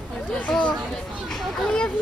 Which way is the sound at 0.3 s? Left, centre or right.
Centre.